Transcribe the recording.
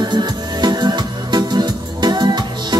(no speech)